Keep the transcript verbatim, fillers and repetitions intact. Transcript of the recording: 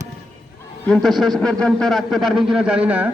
কিন্তু শেষ পর্যন্ত রাখতে পারবেন কিনা জানি না।